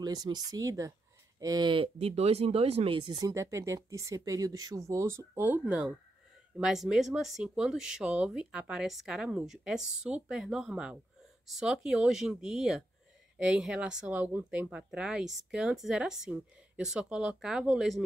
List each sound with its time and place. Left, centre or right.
0.0 s speech: right
1.6 s speech: right
2.9 s speech: right
3.2 s speech: right
5.4 s speech: right
6.5 s speech: centre
10.4 s speech: centre